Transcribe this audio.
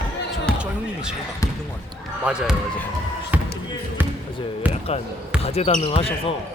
저 형님이 제일 막기 힘든 것 같아요. 맞아요, 맞아요. 맞아요. 약간 다재다능하셔서.